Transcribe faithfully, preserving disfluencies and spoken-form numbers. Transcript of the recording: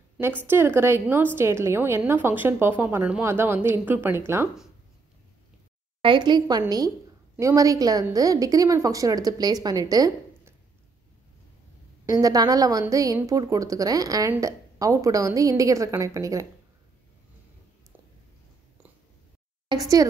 Next இருக்கிற ignore ஸ்டேட்லேயும் என்ன function perform பண்ணணுமோ அதை வந்து இன்க்ளூட் பண்ணிக்கலாம். ரைட் கிளிக் பண்ணி நியூமரிக்லேருந்து டிக்ரிமெண்ட் ஃபங்க்ஷன் எடுத்து ப்ளேஸ் பண்ணிவிட்டு இந்த டனலை வந்து இன்புட் கொடுத்துக்கிறேன் அண்ட் அவுட்புட்டை வந்து இண்டிகேட்டர் கனெக்ட் பண்ணிக்கிறேன். நெக்ஸ்ட்டு.